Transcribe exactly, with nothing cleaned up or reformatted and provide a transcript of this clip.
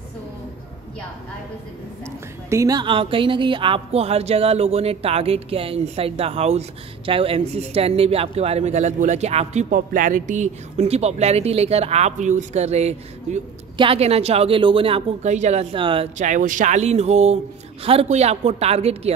So yeah, I was little sad. टीना, कहीं ना कहीं आपको हर जगह लोगों ने टारगेट किया है inside the house, चाहे वो M C stand ने भी आपके बारे में गलत बोला कि आपकी पॉपुलैरिटी, उनकी पॉपुलैरिटी लेकर आप यूज़ कर रहे। क्या कहना चाहोगे, लोगों ने आपको कई जगह, चाहे वो शालीन हो, हर कोई आपको टारगेट किया।